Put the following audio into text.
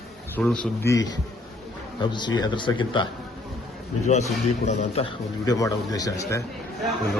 ಸುಳ್ಳು ಸುದ್ದಿ ಹಬ್ಬಿಸಿ ಹೆದರ್ಸೋಕ್ಕಿಂತ ನಿಜವಾದ ಸುದ್ದಿ ಕೊಡೋಣ ಅಂತ ಒಂದು ವಿಡಿಯೋ ಮಾಡೋ ಉದ್ದೇಶ ಅಷ್ಟೇ.